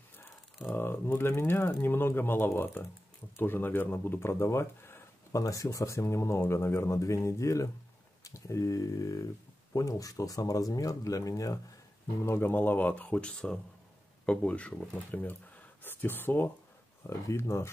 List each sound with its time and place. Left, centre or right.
0.7 s speech: left
5.3 s speech: left
12.3 s speech: left; by 14.9 s centre
15.0 s speech: left
17.0 s speech: left